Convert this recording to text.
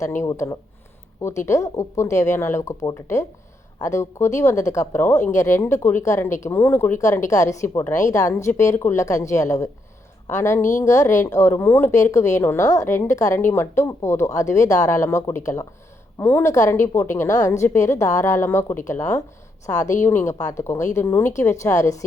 தண்ணி ஊற்றணும். ஊற்றிட்டு உப்பும் தேவையான அளவுக்கு போட்டுட்டு அது கொதி வந்ததுக்கப்புறம் இங்கே 2 குழிக்கரண்டிக்கு 3 குழிக்கரண்டிக்கு அரிசி போடுறேன். இது 5 பேருக்கு உள்ள கஞ்சி அளவு. ஆனால் நீங்கள் ஒரு 3 பேருக்கு வேணும்னா 2 கரண்டி மட்டும் போதும், அதுவே தாராளமாக குடிக்கலாம். 3 கரண்டி போட்டிங்கன்னா 5 பேர் தாராளமாக குடிக்கலாம். ஸோ அதையும் நீங்கள் பார்த்துக்கோங்க. இது நுணுக்கி வச்ச அரிசி.